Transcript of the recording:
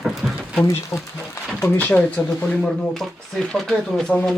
Поміщаються до полімерного сейф-пакету. Національного.